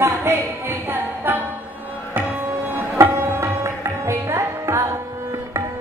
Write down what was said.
Hey, hey, ta. Hey, ta.